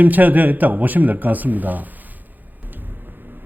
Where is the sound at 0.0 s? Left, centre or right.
Right.